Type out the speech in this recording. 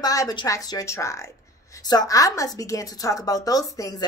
Vibe attracts your tribe. So I must begin to talk about those things that